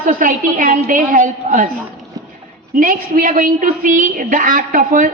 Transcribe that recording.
Society and they help us. Next, we are going to see the act of a